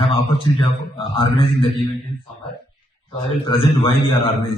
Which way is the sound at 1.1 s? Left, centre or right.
Centre.